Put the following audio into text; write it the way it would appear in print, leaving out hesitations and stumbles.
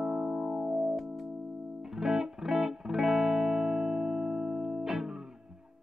(no speech)